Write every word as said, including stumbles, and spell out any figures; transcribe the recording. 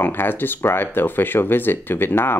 Has described the official visit to Vietnam.